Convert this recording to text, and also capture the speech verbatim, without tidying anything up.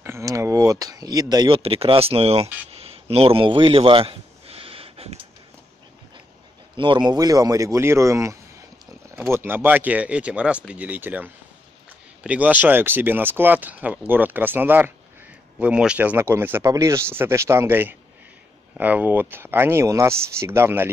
Вот. И дает прекрасную норму вылива. Норму вылива мы регулируем вот на баке этим распределителем. Приглашаю к себе на склад в город Краснодар. Вы можете ознакомиться поближе с этой штангой. Вот. Они у нас всегда в наличии.